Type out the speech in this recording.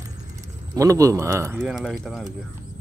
ஒன்று போதுமா? இதுவே நல்லா வெயிட்டாக தான் இருக்குது.